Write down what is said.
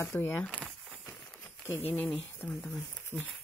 Satu ya, kayak gini nih teman-teman. Nih.